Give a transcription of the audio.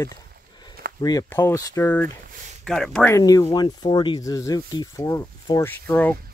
Reupholstered. Got a brand new 140 Suzuki four-stroke.